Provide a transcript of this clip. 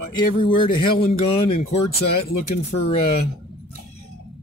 Everywhere to hell and gone in Quartzsite looking for.